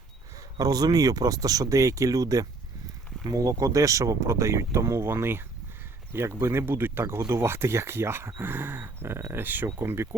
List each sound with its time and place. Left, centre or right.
0.6 s speech: right
3.3 s speech: right
9.4 s speech: right